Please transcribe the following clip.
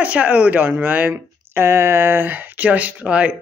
I settled on, right? Just like